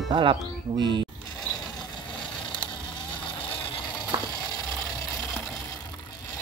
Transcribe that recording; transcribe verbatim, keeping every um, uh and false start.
Balap. Wih.